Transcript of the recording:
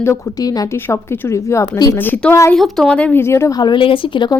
খুঁটি নাটি সব কিছু রিভিউ আপনাদের দিচ্ছি। তো I hope তোমাদের ভিডিওটা ভালো লেগেছে। কীরকম।